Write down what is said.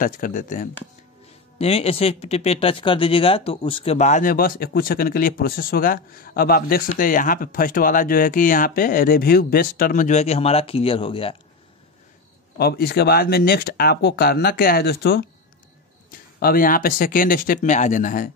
Touch कर देते हैं। जब एक्सेप्ट पे टच कर दीजिएगा तो उसके बाद में बस एक कुछ सेकंड के लिए प्रोसेस होगा। अब आप देख सकते हैं यहाँ पे फर्स्ट वाला जो है कि यहाँ पे review base term जो है कि हमारा क्लियर हो गया। अब इसके बाद में नेक्स्ट आपको करना क्या है दोस्तों, अब यहाँ पे सेकेंड स्टेप में आ जाना है।